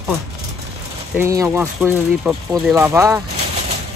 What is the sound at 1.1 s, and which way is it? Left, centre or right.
Speech, centre.